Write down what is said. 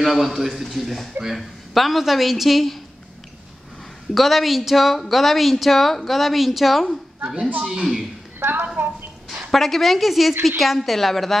No aguanto este chile. Vamos, Da Vinci. Go Da Vinci, go Da Vinci, go Da Vinci. Da Vinci. Para que vean que sí es picante, la verdad.